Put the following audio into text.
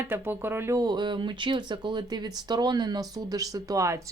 По королю мечів це коли ти відсторонено судиш ситуацію.